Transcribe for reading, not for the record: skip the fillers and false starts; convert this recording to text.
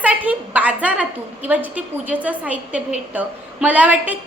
साठी बाजारातून किंवा जिथे पूजेचं साहित्य भेटतं, मला वाटते.